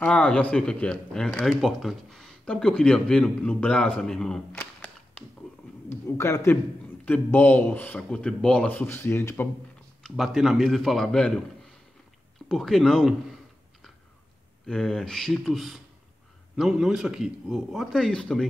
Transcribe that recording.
Ah, já sei o que é que é. É importante. Sabe o que eu queria ver no Brasa, meu irmão? O cara ter balls, sacou? Ter bola suficiente pra bater na mesa e falar: velho, por que não? Cheetos, não, não isso aqui, ou até isso também.